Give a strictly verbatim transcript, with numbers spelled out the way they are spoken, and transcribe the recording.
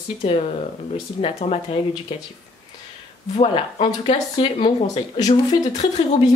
Site, euh, le site Nathan Matériel Éducatif. Voilà, en tout cas c'est mon conseil. Je vous fais de très très gros bisous.